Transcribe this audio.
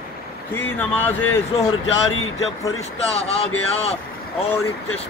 थी नमाज़ ज़ोहर जारी जब फरिश्ता आ गया और एक चश्मे।